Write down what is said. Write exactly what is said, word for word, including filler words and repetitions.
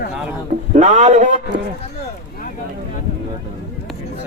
నాలుగు.